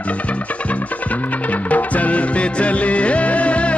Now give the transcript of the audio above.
चलते चले।